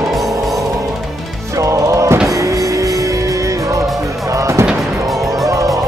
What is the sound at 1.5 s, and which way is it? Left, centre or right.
Music, right.